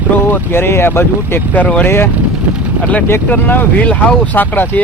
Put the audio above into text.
મિત્રો, અત્યારે આ બાજુ ટ્રેક્ટર વડે, એટલે ટ્રેક્ટરના વ્હીલ હાવ સાંકડા છે.